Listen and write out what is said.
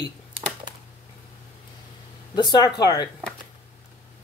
The Star card.